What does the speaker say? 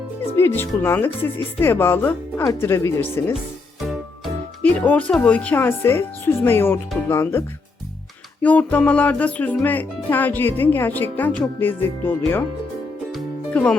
Biz bir diş kullandık. Siz isteğe bağlı arttırabilirsiniz. Bir orta boy kase süzme yoğurt kullandık. Yoğurtlamalarda süzme tercih edin. Gerçekten çok lezzetli oluyor. Kıvam